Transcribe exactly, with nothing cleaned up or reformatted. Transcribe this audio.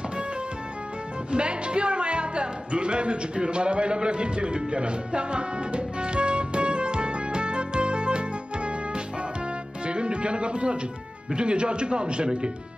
Ben çıkıyorum hayatım. Dur ben de çıkıyorum, arabayla bırakayım seni dükkana. Tamam. Aa, Sevim dükkanın kapısı açık. Bütün gece açık kalmış demek ki.